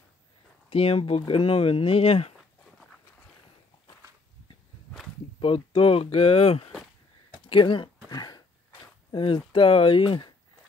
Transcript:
Tiempo que no venía. Por todo que estaba ahí.